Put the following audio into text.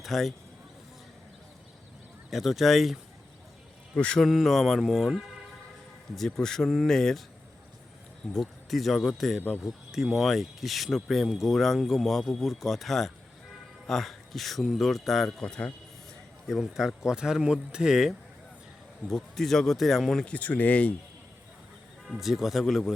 কথায় এতটাই প্রসন্ন আমার মন যে প্রসন্নের ভক্তি জগতে বা ভক্তিময় কৃষ্ণপ্রেম গৌরাঙ্গ মহাপ্রভুর কথা, আহ কি সুন্দর তার কথা। এবং তার কথার মধ্যে ভক্তি জগতের এমন কিছু নেই যে কথাগুলো বলে।